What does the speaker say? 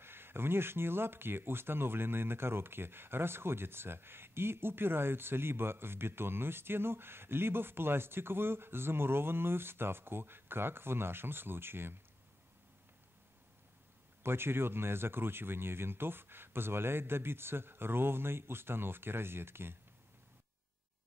Внешние лапки, установленные на коробке, расходятся и упираются либо в бетонную стену, либо в пластиковую замурованную вставку, как в нашем случае. Поочередное закручивание винтов позволяет добиться ровной установки розетки.